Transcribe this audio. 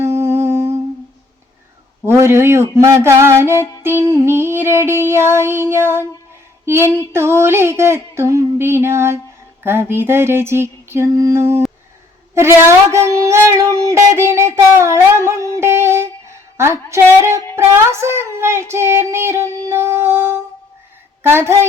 ഒരു യുഗ്മഗാനത്തിൻ നീരടിയായി ഞാൻ എൻ തൂലികത്തുമ്പിനാൽ കവിത രചിക്കുന്നു. രാഗങ്ങളുണ്ടതിന് താളമുണ്ട്, അക്ഷരപ്രാസങ്ങൾ ചേർന്നിരുന്നു. കഥ.